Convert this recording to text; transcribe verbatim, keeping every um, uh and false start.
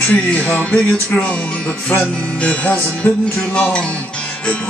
Tree, how big it's grown, but friend, it hasn't been too long. It